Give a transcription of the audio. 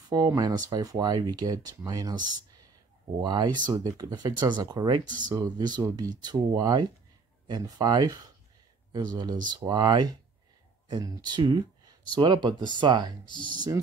4 minus 5y, we get minus y. So the factors are correct. So this will be 2y and 5, as well as y and 2. So what about the signs? Since